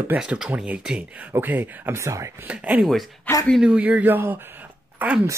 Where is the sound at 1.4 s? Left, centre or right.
Right.